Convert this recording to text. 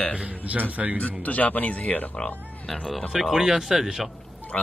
じゃあ最後。ずっと Japanese hair だから。なるほど。それ Korean style でしょ。